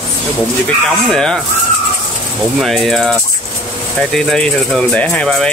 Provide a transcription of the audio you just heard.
Cái bụng như cái trống này á. Bụng này Titini thường thường đẻ 2-3 bé.